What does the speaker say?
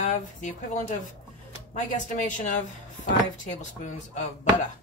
Have the equivalent of my guesstimation of 5 tablespoons of butter.